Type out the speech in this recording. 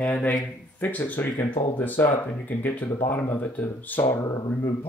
And they fix it so you can fold this up and you can get to the bottom of it to solder or remove.